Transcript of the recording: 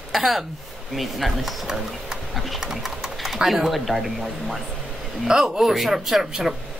Ahem. I mean, not necessarily, actually. You would die to more than one. Oh, shut up, shut up, shut up.